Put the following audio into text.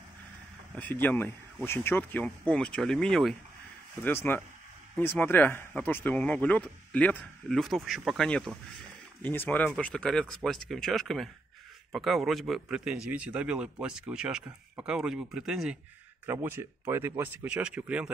Офигенный, очень четкий, он полностью алюминиевый. Соответственно, несмотря на то, что ему много лет, люфтов еще пока нету. И несмотря на то, что каретка с пластиковыми чашками, пока вроде бы претензий, видите, да, белая пластиковая чашка, пока вроде бы претензий к работе по этой пластиковой чашке у клиента.